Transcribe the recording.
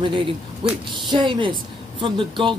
Eliminating with Sheamus from the Golden.